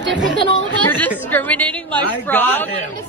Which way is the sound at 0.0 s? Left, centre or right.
Right.